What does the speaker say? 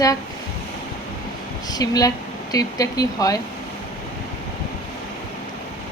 যাক, সিমলা ট্রিপটা কি হয়।